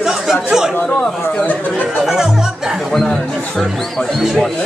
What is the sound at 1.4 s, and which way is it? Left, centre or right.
Speech, left.